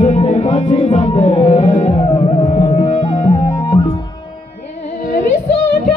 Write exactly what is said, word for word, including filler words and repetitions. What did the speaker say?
पछि। रिस।